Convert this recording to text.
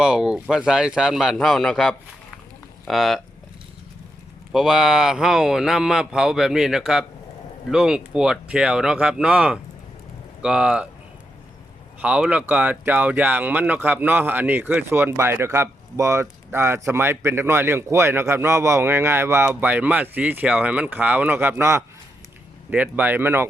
ว้าภาษาอีสานบ้านเฮานะครับ เพราะว่าเฮานำมาเผาแบบนี้นะครับ ลงปวดแขวเนาะครับเนาะ ก็ เผาแล้วก็เจ้ายางมันเนาะครับเนาะอันนี้คือส่วนใบนะครับบ่ สมัยเป็นเด็กน้อยเลี้ยงควายนะครับเนาะเว้าง่ายๆว่าใบมาสีเขียวให้มันขาวเนาะครับเนาะ เด็ดใบมันออก